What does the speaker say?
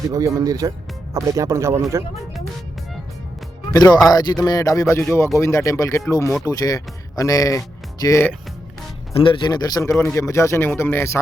ભવ્ય મંદિર છે, આપણે ત્યાં પણ જવાનું છે. મિત્રો, આ હજી તમે ડાબી બાજુ જુઓ, ગોવિંદા ટેમ્પલ કેટલું મોટું છે અને જે અંદર જઈને દર્શન કરવાની જે મજા છે ને, હું તમને.